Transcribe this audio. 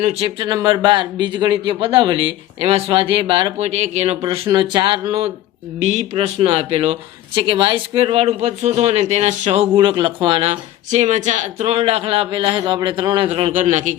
એનું chapter number 12, બીજગણિતીય પદાવલી, એમાં સ્વાધ્યાય 12.1, એનો પ્રશ્ન 4નો બી પ્રશ્ન આપેલો છે કે વાય સ્ક્વેર વાળું પદ શોધો અને તેના સહગુણક લખવાના છે. એમાં ત્રણ દાખલા આપેલા છે, તો આપણે ત્રણે ત્રણ કરી નાખી.